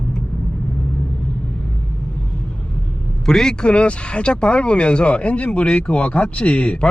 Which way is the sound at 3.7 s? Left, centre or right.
Left.